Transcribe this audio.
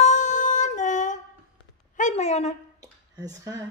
Hi Mariana. Hej.